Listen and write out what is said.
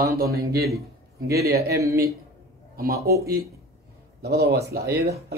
Qaadan doona ngeli, ngelia emi ama o e, labadaba waa isla ayada.